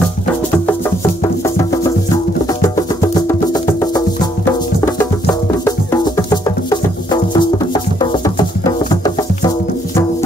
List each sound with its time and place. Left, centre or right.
3.2 s music: centre